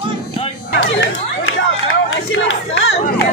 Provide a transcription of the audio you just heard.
She looks.